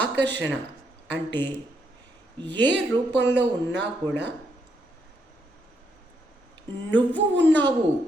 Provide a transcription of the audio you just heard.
ఆకర్షణ అంటే ఏ రూపంలో ఉన్నా కూడా నువ్వు ఉన్నావు.